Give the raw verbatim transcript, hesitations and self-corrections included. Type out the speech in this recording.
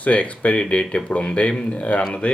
So expiry date ఎప్పుడు ఉంది అన్నది.